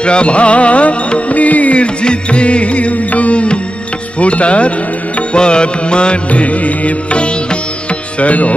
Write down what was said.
प्रभा निर्जितेन्दुं स्फुटत् पद्मनेत्रं।